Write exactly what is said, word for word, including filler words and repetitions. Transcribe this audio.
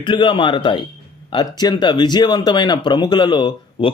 మెట్లుగా మారతాయి. అత్యంత విజయవంతమైన ప్రముఖులలో.